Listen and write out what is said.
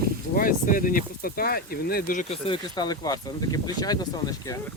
Буває всередині пустота, і в неї дуже красиві кристали кварцу. Вони такі блищать на сонечки.